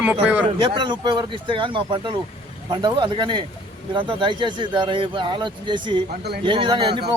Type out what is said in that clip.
April 30 వరకు ఇస్తే కానీ మా పంటలు పండవు. అందుకని మీరంతా దయచేసి ఆలోచన చేసి ఏ విధంగా ఎండిపో.